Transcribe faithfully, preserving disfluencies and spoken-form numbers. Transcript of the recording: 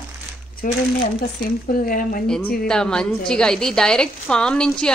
చూడండి ఎంత సింపుల్ గా మంచి ఎంత మంచిగా ఇది డైరెక్ట్ ఫామ్ నుంచి.